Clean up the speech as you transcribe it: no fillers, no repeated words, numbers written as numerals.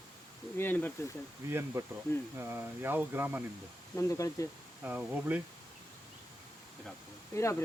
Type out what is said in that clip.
ಏನು ಬರ್ತದೆ sir? VN ಭಟ್ರು. ಯಾವ ಗ್ರಾಮ ನಿಮ್ಮದು? ನಮ್ಮದು ಕಳಚೆ. ಹೋಬಳಿ? ವೀರಾಪುರ.